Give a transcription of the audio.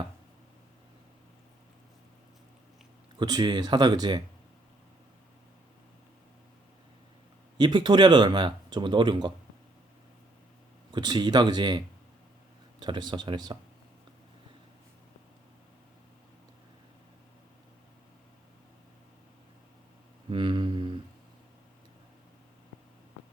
그치, 4다, 그지? 2 팩토리얼은 얼마야? 좀 더 어려운 거. 그치, 2다, 그지? 잘했어, 잘했어. 음.